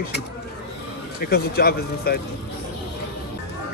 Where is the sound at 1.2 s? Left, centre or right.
Left.